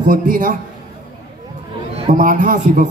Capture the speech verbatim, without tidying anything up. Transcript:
คนพี่นะ ประมาณห้าสิบ